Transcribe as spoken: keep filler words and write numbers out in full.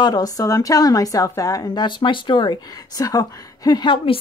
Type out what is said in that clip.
So I'm telling myself that, and that's my story. So help me.